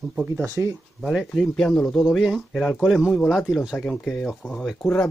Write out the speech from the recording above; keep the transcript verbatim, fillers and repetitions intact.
Un poquito así, ¿vale? Limpiándolo todo bien. El alcohol es muy volátil, o sea que aunque os, os escurra.